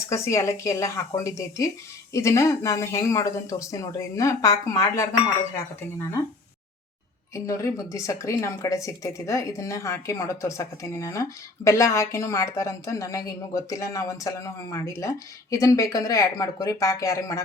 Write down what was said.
ಗಸಗಸಿ, ಏಲಕ್ಕಿ ಎಲ್ಲ ಹಾಕೊಂಡಿದ್ದೈತಿ. ಇದನ್ನು ನಾನು ಹೆಂಗೆ ಮಾಡೋದಂತ ತೋರಿಸ್ತೀನಿ ನೋಡ್ರಿ. ಇದನ್ನ ಪಾಕ ಮಾಡ್ಲಾರ್ದ ಮಾಡೋದು ಹೇಳಾಕತ್ತೀನಿ ನಾನು. ಇದು ನೋಡ್ರಿ, ಮುದ್ದೆ ಸಕ್ರೆ ನಮ್ಮ ಕಡೆ ಸಿಗ್ತೈತಿ ಇದು. ಇದನ್ನು ಹಾಕಿ ಮಾಡೋದು ತೋರ್ಸಾಕತ್ತೀನಿ ನಾನು. ಬೆಲ್ಲ ಹಾಕಿನೂ ಮಾಡ್ತಾರಂತ ನನಗೆ ಇನ್ನೂ ಗೊತ್ತಿಲ್ಲ, ನಾ ಒಂದ್ಸಲನೂ ಹಂಗೆ ಮಾಡಿಲ್ಲ. ಇದನ್ನು ಬೇಕಂದ್ರೆ ಆ್ಯಡ್ ಮಾಡ್ಕೊರಿ. ಪಾಕ ಯಾರಿಗೆ ಮಾಡಕ್ಕೆ.